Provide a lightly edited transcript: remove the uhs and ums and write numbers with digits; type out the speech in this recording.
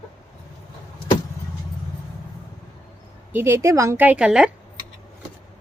ఇదైతే వంకాయ కలర్.